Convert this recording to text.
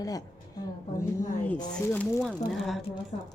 แหละ ตอนนี้ถ่าย นี่เสื้อม่วงนะคะ โทรศัพท์